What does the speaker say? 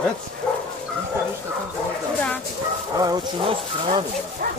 Reci. Ništa, ništa, samo da ne da. Ja hoću nosit hranu, brate.